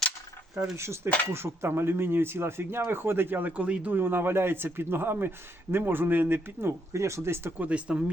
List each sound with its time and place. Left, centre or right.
0.8 s speech: right
7.6 s speech: centre